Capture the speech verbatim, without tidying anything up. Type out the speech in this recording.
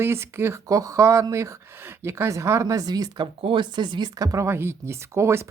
Близьких, коханих, якась гарна звістка, в когось це звістка про вагітність, в когось.